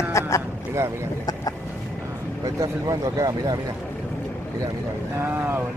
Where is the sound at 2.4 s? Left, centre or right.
Right.